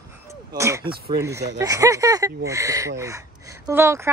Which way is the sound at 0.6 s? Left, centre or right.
Centre.